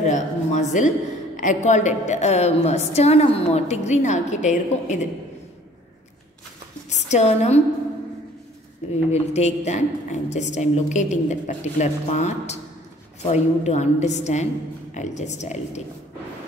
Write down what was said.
Muscle I called it sternum tigrina கிட்ட இருக்கும் இது sternum. We will take that and just I'm locating that particular part for you to understand. I'll take.